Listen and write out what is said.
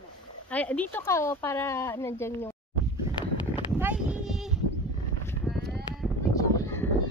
Ay, dito ka oh, para nandyan yung... Bye!